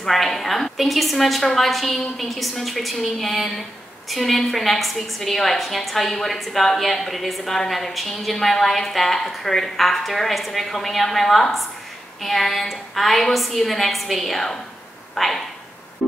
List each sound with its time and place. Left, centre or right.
0.0 s a woman's voice: centre
16.0 s music: centre